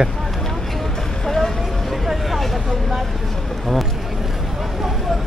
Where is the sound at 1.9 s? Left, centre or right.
Centre.